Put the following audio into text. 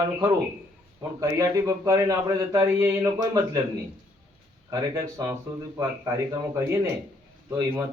ખરું, પણ કરિયાટી બબકારીને આપણે જતા રહીએ એનો કોઈ મતલબ નહીં. ખરેખર સાંસ્કૃતિક કાર્યક્રમો કરીએ ને તો એમાં.